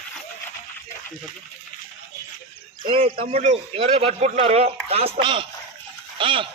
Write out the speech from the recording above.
ఏ తమ్ముడు ఎవరైతే పట్టుకుంటున్నారో కాస్త.